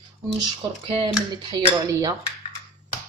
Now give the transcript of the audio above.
ونشكر كامل اللي تحيروا عليا.